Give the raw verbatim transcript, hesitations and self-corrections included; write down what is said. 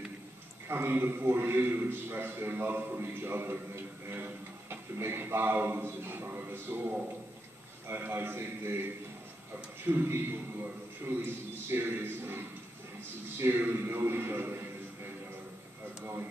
Coming before you to express their love for each other and, and to make vows in front of us all. I, I think they are two people who are truly seriously and sincerely know each other and, and are, are going.